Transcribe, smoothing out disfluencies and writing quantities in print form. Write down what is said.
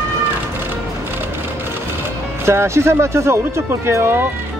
자, 시선 맞춰서 오른쪽 볼게요.